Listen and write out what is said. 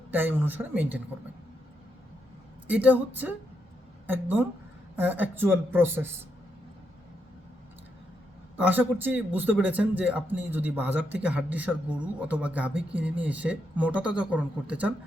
Time অনুসারে maintain করবেন। এটা হচ্ছে একদম অ্যাকচুয়াল প্রসেস। আশা করছি বুঝতে পেরেছেন যে আপনি যদি বাজার থেকে হাড্ডিসার গরু অথবা গাভী কিনে নিয়ে এসে মোটা তাজাকরণ করতে চান,